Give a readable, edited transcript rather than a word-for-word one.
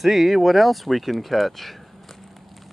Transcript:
See what else we can catch.